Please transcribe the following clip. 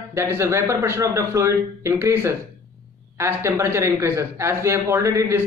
That is, the vapor pressure of the fluid increases as temperature increases, as we have already